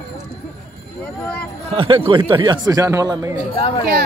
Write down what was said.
अरे कोई तरिया सुजान वाला नहीं है। क्या?